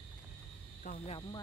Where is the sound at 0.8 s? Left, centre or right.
Left.